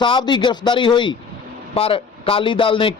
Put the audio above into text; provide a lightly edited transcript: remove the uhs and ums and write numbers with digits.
صاحب دی گرفتاری ہوئی، پر اکالی دل نے۔